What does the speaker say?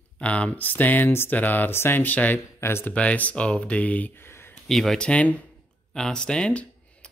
Stands that are the same shape as the base of the Evo 10 stand.